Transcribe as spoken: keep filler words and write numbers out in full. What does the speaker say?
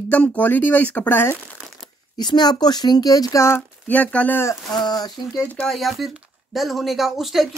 एकदम quality wise कपड़ा है। इसमें आपको श्रिंकेज का या कलर श्रिंकेज का या फिर डल होने का उस टाइप की।